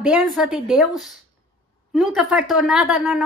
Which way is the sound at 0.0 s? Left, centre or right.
Centre.